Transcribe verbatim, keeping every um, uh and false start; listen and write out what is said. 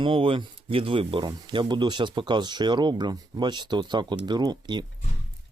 Умови від вибору. Я буду зараз показувати, що я роблю. Бачите, отак от беру і.